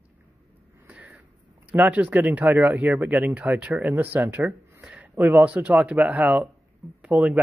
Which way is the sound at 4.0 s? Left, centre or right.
Right.